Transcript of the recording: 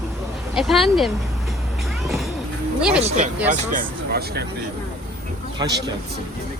Efendim? Niye beni kekliyorsunuz? Başkent, başkent değil. Taşkent.